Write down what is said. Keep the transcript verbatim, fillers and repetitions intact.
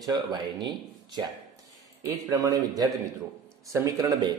છ, વાયની ચાર. એ જ પ્રમાણે વિદ્યાર્થી મિત્રો, સમીકરણ બે.